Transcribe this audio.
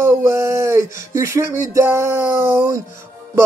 Away. You shoot me down.